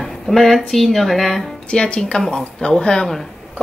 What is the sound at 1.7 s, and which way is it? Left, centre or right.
Speech, left.